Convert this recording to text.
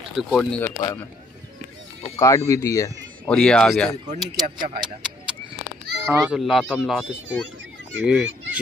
Record नहीं कर पाया मैं, वो कार्ड भी दी है और ये आ गया। रिकॉर्ड नहीं किया, अब क्या फ़ायदा। हाँ तो लातम लात स्पोर्ट ये।